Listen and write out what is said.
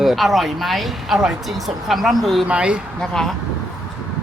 อร่อยไหม อร่อยจริงสมคำร่ำลือไหมนะคะ